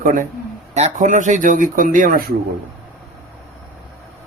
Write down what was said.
কোণে। এখনো সেই যৌগিক কোণ দিয়ে আমরা শুরু করব।